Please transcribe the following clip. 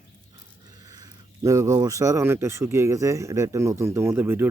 দেখো গোবর সার অনেকটা শুকিয়ে গেছে। এটা একটা নতুন তোমাদের ভিডিও।